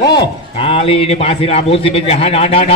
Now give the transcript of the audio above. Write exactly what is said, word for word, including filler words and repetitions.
Oh, kali ini masih Lamusi menjahan.